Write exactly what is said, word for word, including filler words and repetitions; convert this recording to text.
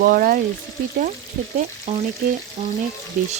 বড়ার রেসিপিটা খেতে অনেকে অনেক বেশি।